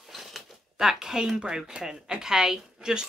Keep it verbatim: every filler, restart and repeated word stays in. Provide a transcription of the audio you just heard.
that came broken, okay? Just